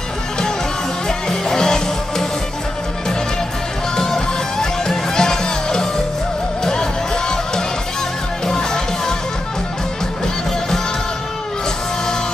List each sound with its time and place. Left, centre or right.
1.0 s music: centre
3.9 s music: centre